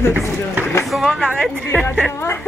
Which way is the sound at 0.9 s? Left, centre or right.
Centre.